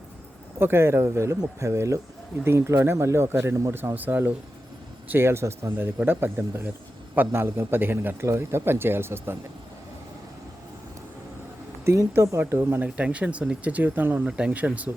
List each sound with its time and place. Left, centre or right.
0.6 s speech: right
3.8 s a man's voice: right
11.9 s a man's voice: right
12.8 s speech: centre